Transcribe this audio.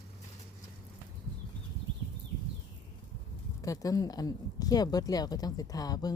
ก็จั่งอันเคลียร์เบิดแล้วก็จั่งสิท่าเบิ่ง